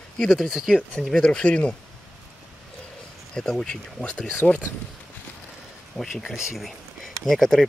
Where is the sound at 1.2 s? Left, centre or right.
Left.